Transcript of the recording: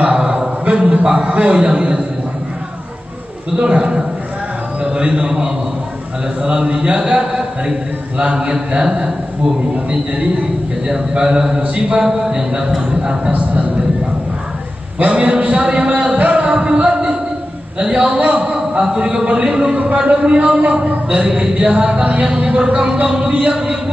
Bawah, gempa, goyang dan semuanya. Betul nggak? Kita berlindung sama Allah agar selalu dijaga dari langit dan bumi. Artinya jadi kejar bala musibah yang datang dari atas dan dari bawah. Wa min syarri ma dzara'a fil ardi. Dan ya Allah, aku juga berlindung kepadamu ya Allah dari kejahatan yang berkembang biak di